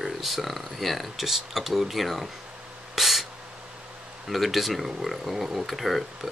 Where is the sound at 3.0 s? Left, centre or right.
Centre.